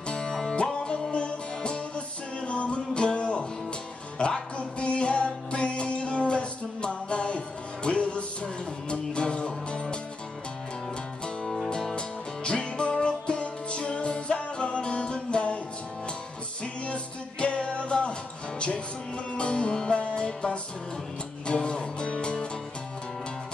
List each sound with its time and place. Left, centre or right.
0.3 s music: centre
0.7 s music: left
11.4 s music: centre
11.7 s music: left
16.6 s music: left
19.3 s music: left
19.9 s music: left